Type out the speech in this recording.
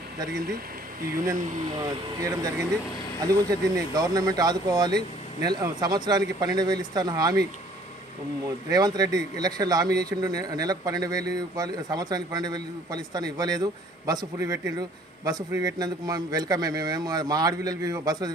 జరిగింది. ఈ యూనియన్ చేయడం జరిగింది. అందుగురించి దీన్ని గవర్నమెంట్ ఆదుకోవాలి. సంవత్సరానికి 12,000 ఇస్తాను హామీ రేవంత్ రెడ్డి ఎలక్షన్లో హామీ చేసిండు. నెలకు 12,000 రూపాయలు, సంవత్సరానికి 12,000 రూపాయలు ఇస్తాను, ఇవ్వలేదు. బస్సు ఫ్రీ పెట్టిండు. బస్సు ఫ్రీ పెట్టినందుకు మేము welcome. మేము మా ఆడపిల్లలు బస్సులో.